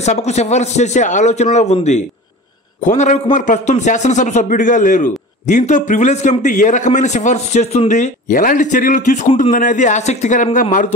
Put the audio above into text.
సభకు సిఫారసు చేసే ఆలోచనలో ఉంది. కూన రవికుమార్ ప్రస్తుతం శాసనసభ సభ్యుడిగా లేరు. దీంతో ప్రివిలేజ్ కమిటీ ఏ రకమైన సిఫారసు చేస్తుంది, ఎలాంటి చర్యలు తీసుకుంటుందనేది ఆసక్తికరంగా మారుతుంది.